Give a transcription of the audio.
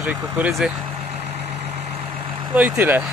Kukurydzy. No i tyle.